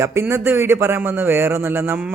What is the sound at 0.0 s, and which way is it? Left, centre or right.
Speech, right.